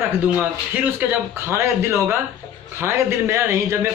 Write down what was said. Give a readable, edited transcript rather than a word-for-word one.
रख दूंगा। फिर उसके जब खाने का दिल होगा, खाने का दिल मेरा नहीं, जब मैं।